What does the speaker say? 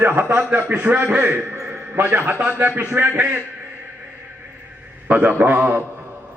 हातातल्या पिशव्या घेत, माझ्या हातातल्या पिशव्या घेत माझा बाप.